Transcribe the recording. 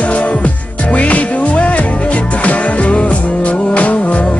We do it.